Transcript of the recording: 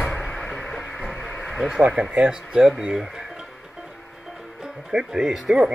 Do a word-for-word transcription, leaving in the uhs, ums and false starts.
Looks like an S W. It could be. Stewart.